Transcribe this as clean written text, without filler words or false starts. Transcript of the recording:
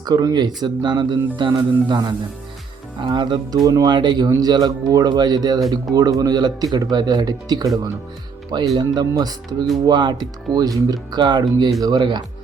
करून घ्यायचं, दानादन दानादन दानादन. आता दोन वाट्या घेऊन ज्याला गोड पाहिजे त्यासाठी गोड बनवू, ज्याला तिखट पाहिजे त्यासाठी तिखट बनवू. पहिल्यांदा मस्तपैकी वाटीत कोशिंबीर काढून घ्यायचं बरं का.